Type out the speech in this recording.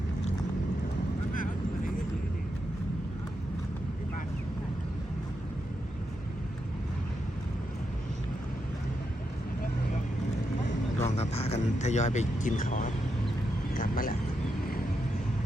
ลองกับพากันทยอยไปกินเขาวครับ กลับมาแล้ว